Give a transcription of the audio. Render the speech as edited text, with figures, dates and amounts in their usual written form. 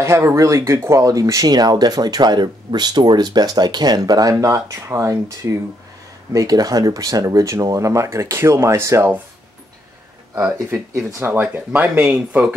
I have a really good quality machine, I'll definitely try to restore it as best I can, but I'm not trying to make it 100% original, and I'm not going to kill myself if it's not like that. My main focus